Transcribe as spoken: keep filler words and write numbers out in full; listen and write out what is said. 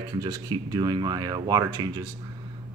I can just keep doing my uh, water changes.